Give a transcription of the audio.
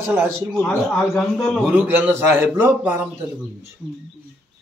అసలు గురు గ్రంథ సాహెబ్లో పారమ్మ తల్లి గురించి.